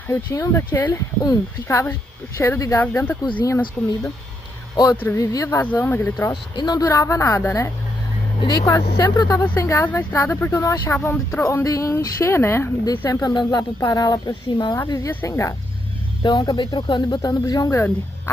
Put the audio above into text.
Eu tinha um daquele, ficava cheiro de gás dentro da cozinha, nas comidas. Outro, vivia vazando aquele troço e não durava nada, né? E daí quase sempre eu tava sem gás na estrada porque eu não achava onde encher, né? Daí sempre andando lá pra parar, lá pra cima, lá, vivia sem gás. Então eu acabei trocando e botando o bujão grande.